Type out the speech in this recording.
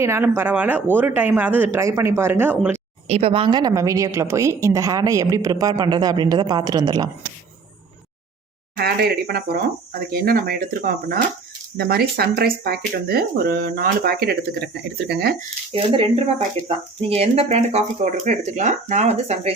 இல்லைனாலும் பரவாயில்ல, ஒரு டைமாவது ட்ரை பண்ணி பாருங்கள் உங்களுக்கு. இப்போ வாங்க நம்ம வீடியோக்குள்ளே போய் இந்த ஹேர் டை எப்படி ப்ரிப்பேர் பண்ணுறது அப்படின்றத பார்த்துட்டு வந்துடலாம். Hair dye ready பண்ண போகிறோம். அதுக்கு என்ன நம்ம எடுத்திருக்கோம் அப்படின்னா, இந்த மாதிரி சன்ரைஸ் பேக்கெட் வந்து ஒரு 4 பாக்கெட் எடுத்திருக்கேங்க. இது வந்து 2 ரூபா பாக்கெட் தான். நீங்கள் எந்த பிராண்டு காஃபி பவுடருக்கும் எடுத்துக்கலாம். நான் வந்து சன்ரைஸ்.